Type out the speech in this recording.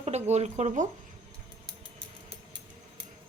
করে গোল করব।